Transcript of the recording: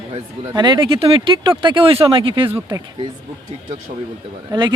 ভয়েসগুলো। মানে এটা কি তুমি টিকটক থেকে হইছো নাকি ফেসবুক থেকে? ফেসবুক, টিকটক সবই বলতে পারেন। তাহলে কি?